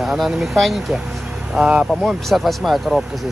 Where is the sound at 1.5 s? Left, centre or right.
Centre.